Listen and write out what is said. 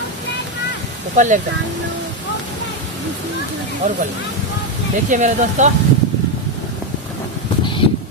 ऊपर ले और ऊपर। देखिए मेरे दोस्तों।